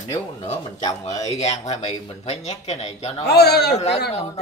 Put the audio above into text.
Nếu nữa mình trồng ở Iran khoai mì mình phải nhét cái này cho nó lớn.